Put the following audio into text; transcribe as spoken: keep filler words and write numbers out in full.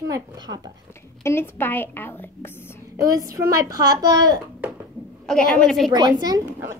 My papa. And it's by Alex. It was from my papa. Okay, I'm gonna pick Branson. One.